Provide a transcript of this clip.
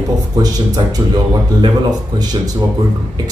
Of questions actually, or what level of questions you are going to